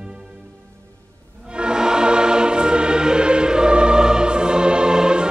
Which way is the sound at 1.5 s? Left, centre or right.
Right.